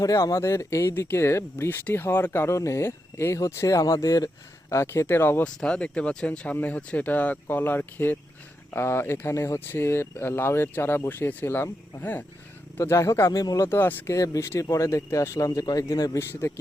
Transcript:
ধরে আমাদের এই দিকে বৃষ্টি হওয়ার কারণে এই হচ্ছে আমাদের ক্ষেতের অবস্থা। দেখতে পাচ্ছেন সামনে হচ্ছে এটা কলার ক্ষেত, এখানে হচ্ছে লাউয়ের চারা বসিয়েছিলাম। হ্যাঁ, তো যাই হোক, আমি মূলত আজকে বৃষ্টির পরে দেখতে আসলাম যে কয়েকদিনের বৃষ্টিতে কি।